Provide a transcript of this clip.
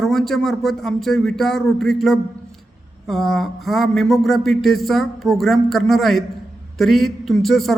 सर्वांच्या मार्फत आमचे विटा रोटरी क्लब हा मेमोग्राफी टेस्टचा प्रोग्राम करणार आहेत. तरी तुमचं.